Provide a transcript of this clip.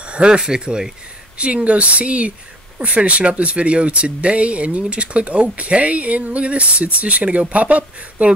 Perfectly. As you can go see, we're finishing up this video today, and you can just click OK, and look at this. It's just going to go pop up, little.